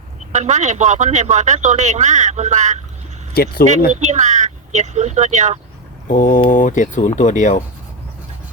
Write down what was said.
เพิ่นบ่ให้บอกเพิ่นให้บอกแต่ตัวเลขมาเพิ่นว่า 70 เลขมีที่มา70ตัวเดียว โอ้70ตัวเดียว